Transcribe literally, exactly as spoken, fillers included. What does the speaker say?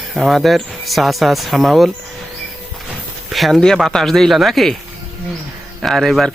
আমাদের চাচা সামাউল ফ্যান দিয়ে বাতাস দিল নাকি? আর এবার।